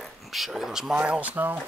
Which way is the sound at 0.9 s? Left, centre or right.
Right.